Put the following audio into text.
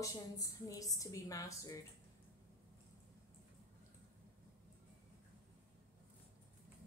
Emotions needs to be mastered.